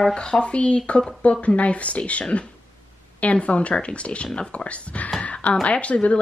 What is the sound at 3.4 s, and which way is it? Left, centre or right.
Speech, left.